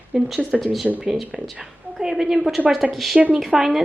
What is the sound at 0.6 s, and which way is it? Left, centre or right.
A woman's voice, centre.